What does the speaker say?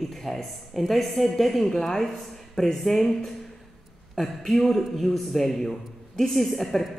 It has. And I said that in glyphs present a pure use value. This is a